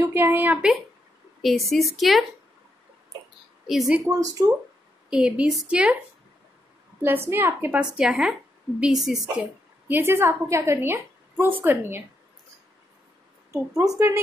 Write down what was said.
क्या है यहाँ पे? AC square is equals to AB square plus में आपके पास क्या है? BC square. ये चीज़ आपको क्या करनी है? प्रूफ करनी है। तो प्रूफ करने।